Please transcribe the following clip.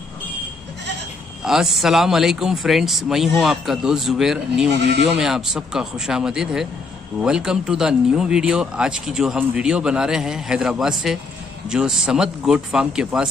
अस्सलाम वालेकुम फ्रेंड्स, मैं हूं आपका दोस्त ज़ुबैर। न्यू वीडियो में आप सबका खुशामदीद है। Welcome to the new video. आज की जो हम वीडियो बना रहे हैं हैदराबाद से, जो समद गोट फार्म के पास।